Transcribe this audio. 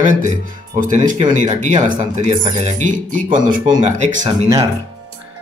Os tenéis que venir aquí a la estantería esta que hay aquí y cuando os ponga examinar.